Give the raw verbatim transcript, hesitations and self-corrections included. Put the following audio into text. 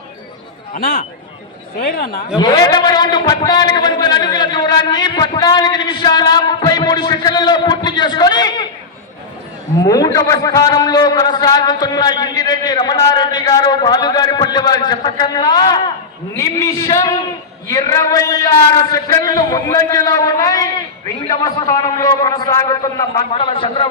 అన్నా, సైడ్ అన్నా. ఏడవ రౌండ్ పద్నాలుగు వందల అడుగుల దూరాన్ని పద్నాలుగు నిమిషాల ముప్పై మూడు సెకండ్లలో పూర్తి చేసుకొని మూడవ స్థానంలో కొనసాగుతున్న ఇందిరెడ్డి రమణారెడ్డి గారు, బాలుగారిపల్లి వారి జత కన్నా నిమిషం ఇరవై ఆరు సెకండ్లు ముందంజలో ఉన్నాయి. రెండవ స్థానంలో కొనసాగుతున్న మక్కల చంద్ర.